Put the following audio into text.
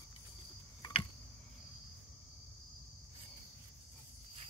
(no speech)